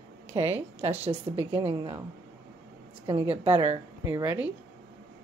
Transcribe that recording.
Okay, that's just the beginning though. It's going to get better. Are you ready?